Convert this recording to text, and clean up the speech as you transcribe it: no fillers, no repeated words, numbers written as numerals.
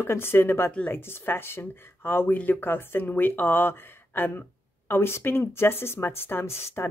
Concerned about the latest fashion, how we look, how thin we are? Are we spending just as much time studying?